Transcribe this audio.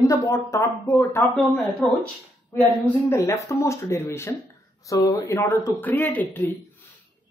In the top down approach, we are using the leftmost derivation. So in order to create a tree.